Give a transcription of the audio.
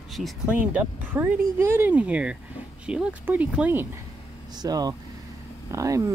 She's cleaned up pretty good in here. She looks pretty clean. So I'm